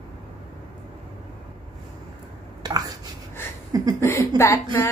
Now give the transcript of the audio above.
Batman.